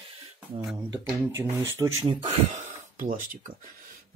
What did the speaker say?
Дополнительный источник пластика.